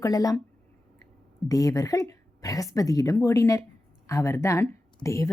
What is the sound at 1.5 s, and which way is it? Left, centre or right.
Speech, centre.